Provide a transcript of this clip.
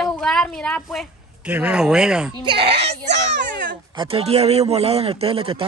Jugar, mira pues. Qué veo juega. Aquel día vi un volado en el tele que estaba.